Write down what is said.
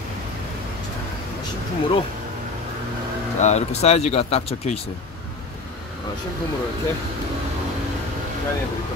자, 신품으로, 자, 이렇게 사이즈가 딱 적혀 있어요. 신품으로 이렇게 디자인해서 이렇게.